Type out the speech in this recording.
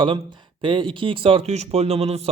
Bakalım. P2x artı 3 polinomunun